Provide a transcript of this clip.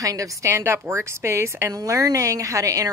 Kind of stand-up workspace and learning how to interact.